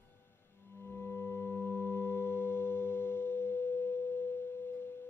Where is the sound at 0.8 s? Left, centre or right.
Left.